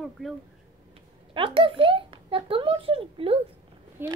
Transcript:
Blue. ¿Ah, que sí? Acá muchos blues.